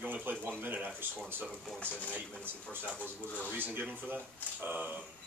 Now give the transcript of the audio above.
You only played 1 minute after scoring 7 points in 8 minutes in the first half. Was there a reason given for that?